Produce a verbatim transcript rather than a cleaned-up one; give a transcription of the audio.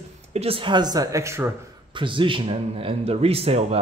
It just has that extra precision and, and the resale value.